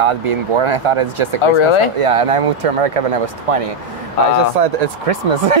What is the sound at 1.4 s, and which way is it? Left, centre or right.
Speech, left.